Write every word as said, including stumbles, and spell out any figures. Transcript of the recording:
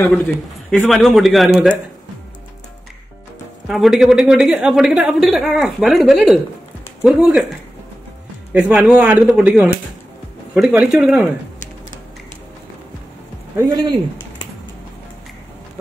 പൊട്ടിച്ച് ഈ അനുഭവം പൊട്ടിക്കുക ആദ്യമത്തെ. ആ പൊട്ടിക്ക പൊട്ടിക്ക പൊട്ടിക്ക ആ പൊട്ടിക്കട്ടെ ആ പൊട്ടിക്കട്ടെ ആ ബലട് ബലട് മുറുക്ക് മുറുക്ക്. യെസ്, അനുഭവം ആദ്യമത്തെ പൊട്ടിക്കുവാണ്. പൊട്ടിക്ക് വലിച്ചു കൊടുക്കണ. വലി വലി വലി.